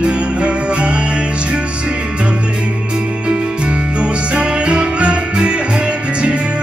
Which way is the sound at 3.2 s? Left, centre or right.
Right.